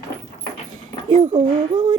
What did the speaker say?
യഹോവ.